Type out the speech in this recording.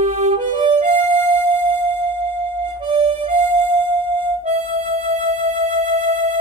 (no speech)